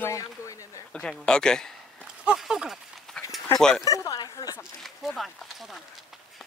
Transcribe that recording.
I'm going in there. Okay. Okay. Oh God. What? Hold on, I heard something. Hold on, hold on.